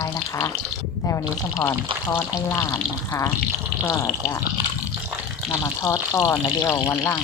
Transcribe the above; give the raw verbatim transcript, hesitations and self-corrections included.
นะคะ แต่วันนี้สมพรทอดให้หลานนะคะ ก็จะ นำมาทอดก่อนแล้วเดี๋ยววันหลัง